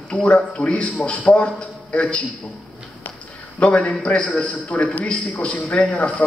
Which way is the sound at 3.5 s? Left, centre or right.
Left.